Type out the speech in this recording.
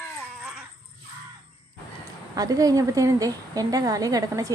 അത് കഴിഞ്ഞപ്പോഴത്തേനും ദേ എന്റെ കാലിൽ കിടക്കുന്ന.